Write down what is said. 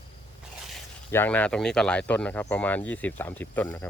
ยางนาตรงนี้ก็หลายต้นนะครับ ประมาณ 20-30 ต้นนะครับ